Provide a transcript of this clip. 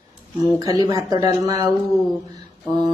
ମୁଁ ଖାଲି ଭାତ, ଡାଲମା ଆଉ।